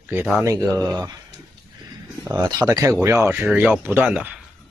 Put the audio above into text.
给它那个，它的开口料是要不断的。